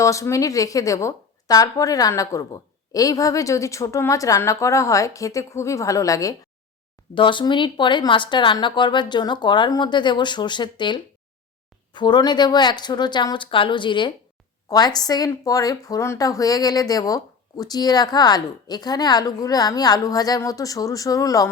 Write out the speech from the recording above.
10 minute রেখে দেব, তারপরে রান্না করব। এইভাবে যদি ছোট মাছ রান্না করা হয় খেতে খুবই ভালো লাগে। 10 মিনিট পরে মাছটা রান্না করবার জন্য কড়ার মধ্যে দেব সর্ষের তেল। ফোড়নে দেব 1 ছোটো চামচ কালো জিরে। কয়েক সেকেন্ড পরে ফোড়নটা হয়ে গেলে দেব কুচিয়ে রাখা আলু। এখানে আলুগুলো আমি আলু ভাজার মতো সরু সরু লম্বা।